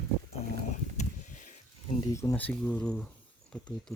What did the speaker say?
Hindi ko na siguro patutuloy.